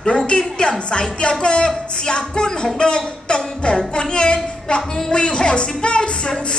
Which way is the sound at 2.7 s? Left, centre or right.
Left.